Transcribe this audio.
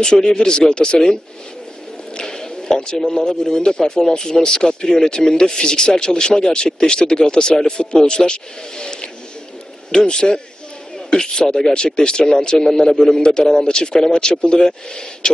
Söyleyebiliriz Galatasaray'ın. Antrenmanın ana bölümünde performans uzmanı Scott Piri yönetiminde fiziksel çalışma gerçekleştirdi Galatasaraylı futbolcular. Dünse üst sahada gerçekleştirilen antrenmanın ana bölümünde dar alanda çift kale maç yapıldı ve